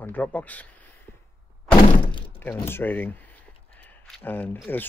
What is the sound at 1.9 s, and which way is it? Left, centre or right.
Thunk, centre.